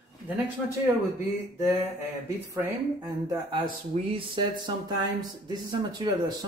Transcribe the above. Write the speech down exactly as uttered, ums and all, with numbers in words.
The next material would be the uh, bead frame, and uh, as we said sometimes, this is a material that